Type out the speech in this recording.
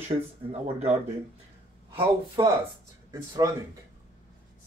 In our garden, how fast it's running.